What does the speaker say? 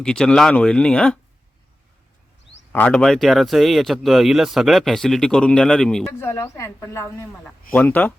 Kitchen लहान होईल नाही. हा, 8 बाय 13चं आहे. याच्यात हिला सगळ्या फॅसिलिटी करून देणार आहे मी. झाला फॅन पण लावणे मला. कोणता?